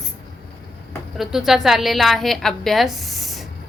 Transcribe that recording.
ऋतूचा चाललेला आहे अभ्यास.